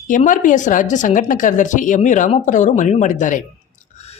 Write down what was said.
ಎಂಆರ್ಪಿಎಸ್ ರಾಜ್ಯ ಸಂಘಟನಾ ಕಾರ್ಯದರ್ಶಿ ಎಂವಿ ರಾಮಪ್ಪರವರು ಮನವಿ ಮಾಡಿದ್ದಾರೆ.